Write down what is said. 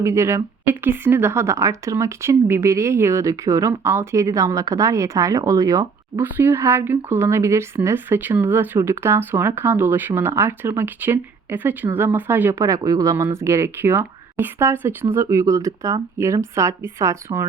Bilirim. Etkisini daha da arttırmak için biberiye yağı döküyorum. 6-7 damla kadar yeterli oluyor. Bu suyu her gün kullanabilirsiniz. Saçınıza sürdükten sonra kan dolaşımını arttırmak için saçınıza masaj yaparak uygulamanız gerekiyor. İster saçınıza uyguladıktan yarım saat, 1 saat sonra.